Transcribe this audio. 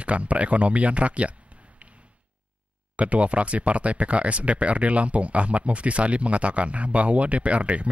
Perekonomian rakyat. Ketua Fraksi Partai PKS DPRD Lampung, Ahmad Mufti Salim mengatakan bahwa DPRD